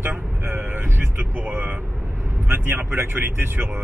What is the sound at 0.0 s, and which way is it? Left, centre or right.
Vehicle, right.